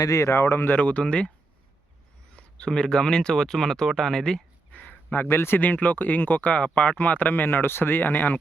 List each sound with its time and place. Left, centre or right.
0.4 s speech: left
0.7 s speech: left
2.3 s speech: left
4.7 s a sound: left
5.1 s speech: left
5.5 s speech: left
6.9 s speech: left